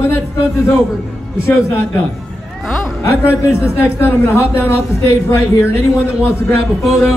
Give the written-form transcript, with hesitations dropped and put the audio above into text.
When that stunt is over, the show's not done. Oh. After I finish this next stunt, I'm going to hop down off the stage right here, and anyone that wants to grab a photo.